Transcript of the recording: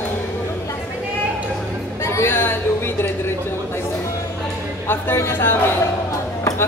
Si Kuya Louie, dire-diretso ang time na yun. After niya sa amin,